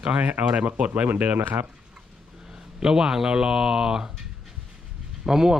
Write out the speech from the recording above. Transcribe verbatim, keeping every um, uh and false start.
ก็ให้เอาอะไรมากดไว้เหมือนเดิมนะครับ ระหว่างเรารอ มะม่วง